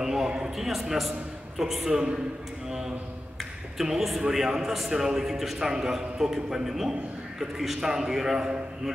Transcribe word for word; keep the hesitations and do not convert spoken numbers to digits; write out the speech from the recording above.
Nuo krūtinės mes toks uh, optimalus variantas yra laikyti štangą tokiu paėmimu, kad kai štanga yra.